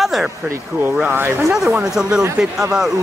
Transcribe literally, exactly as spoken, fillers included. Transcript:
Another pretty cool ride. Another one that's a little bit of a